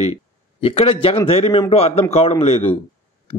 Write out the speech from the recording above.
ఇక్కడే జగన్ ధైర్యం ఏమిటో అర్థం కావడం లేదు.